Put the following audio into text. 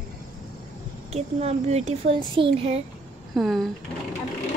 कितना beautiful scene है।